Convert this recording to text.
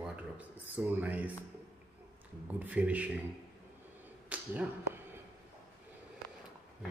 Wardrobes, so nice, good finishing. Yeah.